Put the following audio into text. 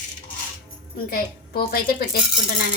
ఇంకా పోపు అయితే పెట్టేసుకుంటున్నాను.